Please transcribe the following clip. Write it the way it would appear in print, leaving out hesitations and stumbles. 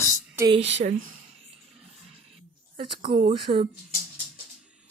Station. Let's go to.